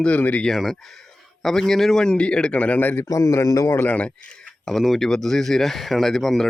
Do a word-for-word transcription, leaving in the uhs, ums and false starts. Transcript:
തീർന്നിരിക്കുകയാണ്. അപ്പോൾ ഇങ്ങനെ ഒരു വണ്ടി എടുക്കണം. രണ്ടായിരത്തി പന്ത്രണ്ട് മോഡലാണ്. അപ്പോൾ നൂറ്റി പത്ത് സി സിയുടെ രണ്ടായിരത്തി പന്ത്രണ്ട്.